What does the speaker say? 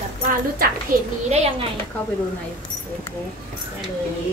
แบบว่ารู้จักเพจนี้ได้ยังไง เข้าไปดูใน Facebook ก็เลย